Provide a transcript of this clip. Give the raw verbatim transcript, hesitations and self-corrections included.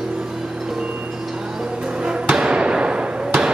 (no speech)